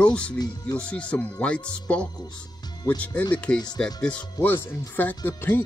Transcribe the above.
Closely, you'll see some white sparkles, which indicates that this was in fact a paint.